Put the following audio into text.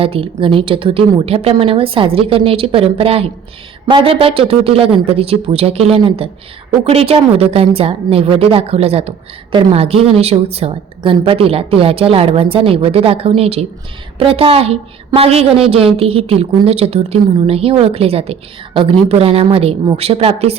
गणेश चतुर्थी मोठ्या प्रमाणावर साजरी करण्याची परंपरा आहे. भाद्रपद चतुर्थीला गणपतीची पूजा केल्यानंतर उकडीच्या मोदकांचा नैवेद्य दाखवला जातो, तर माघी गणेश उत्सवात गणपतीला तिळाच्या लाडवांचा नैवेद्य दाखवण्याची प्रथा आहे. माघी गणेश जयंती ही तिलकुंद चतुर्थी म्हणूनही ओळखले जाते. अग्निपुराणामध्ये मोक्षप्राप्ती.